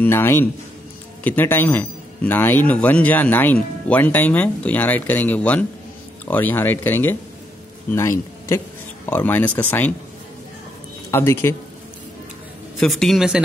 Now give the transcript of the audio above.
9, कितने टाइम है, 9 1 जा 9, 1 टाइम है तो यहाँ राइट करेंगे 1 और यहाँ राइट करेंगे 9, ठीक, और माइनस का साइन। अब देखिए 15 में से।